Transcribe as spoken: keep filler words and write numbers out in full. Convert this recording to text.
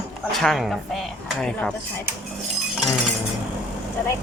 ปริมาณ ช่าง กาแฟค่ะ ใช่ครับ ที่เราจะใช้ถุง อืม จะได้